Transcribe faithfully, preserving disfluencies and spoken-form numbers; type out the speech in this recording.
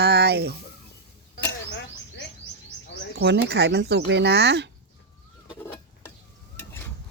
คนให้ไข่มันสุกเลยนะ